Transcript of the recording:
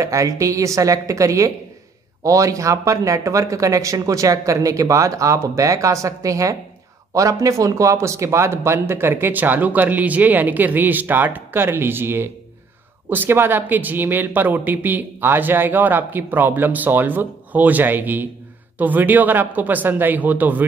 LTE select करिए और यहाँ पर नेटवर्क कनेक्शन को चेक करने के बाद आप बैक आ सकते हैं और अपने फ़ोन को आप उसके बाद बंद करके चालू कर लीजिए, यानी कि रीस्टार्ट कर लीजिए। उसके बाद आपके जीमेल पर OTP आ जाएगा और आपकी प्रॉब्लम सॉल्व हो जाएगी। तो वीडियो अगर आपको पसंद आई हो तो।